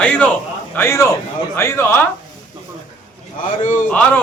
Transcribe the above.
5 5 5 6.